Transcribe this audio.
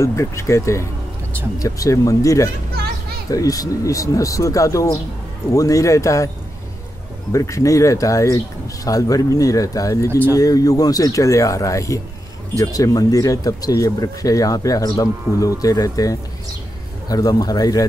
वृक्ष कहते हैं। अच्छा। जब से मंदिर है तो इस नस्ल का तो वो नहीं रहता है, वृक्ष नहीं रहता है, एक साल भर भी नहीं रहता है, लेकिन ये युगों से चले आ रहा है। ये जब से मंदिर है तब से ये वृक्ष है। यहाँ पे हरदम फूल होते रहते हैं, हरदम हरा ही रहता।